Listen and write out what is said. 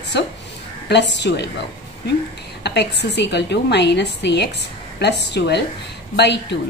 എക്സും പ്ലസ് 12 ആവും. അപ്പോൾ x is equal to minus 3x plus 12 by 2.